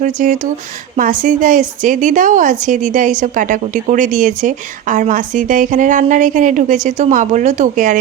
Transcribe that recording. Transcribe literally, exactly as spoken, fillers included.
যেহেতু মাসি দিদা এসছে, দিদাও আছে, দিদা এইসব কাটাকুটি করে দিয়েছে, আর মাসি দিদা এখানে রান্নার এখানে ঢুকেছে, তো মা বললো তোকে আর।